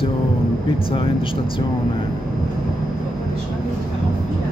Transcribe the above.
Pizza Endestazione.